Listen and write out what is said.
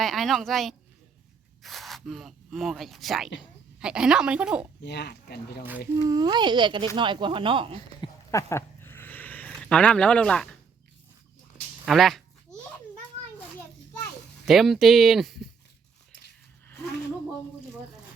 ไอ้น้องใส่ หมอก็อยากใส่ ให้น้องมันก็ถูก ยากกันพี่น้องเอ้ย โอ้ยเอื้อยกับเด็กน้อยกว่าน้อง เอาน้ำแล้วลูกละ เอาแล้ว เต็มตีน ลูกพงกูสิเบิดแล้ว